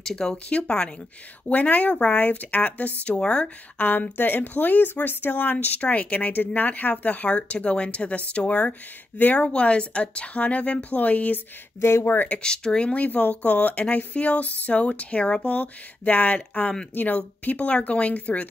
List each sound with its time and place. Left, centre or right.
0.0 s speech: centre; by 9.5 s left
9.5 s speech: left
11.8 s speech: left
12.3 s speech: centre
12.9 s speech: left